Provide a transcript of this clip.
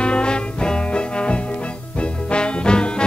(no speech)